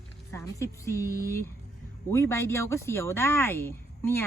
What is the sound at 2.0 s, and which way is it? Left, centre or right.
Speech, centre.